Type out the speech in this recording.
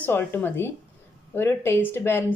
Salt മതി. ഒരു taste balance.